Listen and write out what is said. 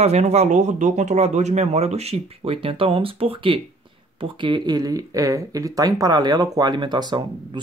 Tá vendo o valor do controlador de memória do chip, 80 ohms. Por quê? Porque ele está em paralelo com a alimentação do